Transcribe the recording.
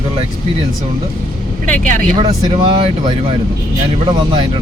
Experience കൊണ്ട് ഇവിടെയൊക്കെ അറിയാം. ഇവിടെ സ്ഥിരമായിട്ട് വരുമായിരുന്നു. ഞാൻ ഇവിടെ വന്ന അതിന്റെ.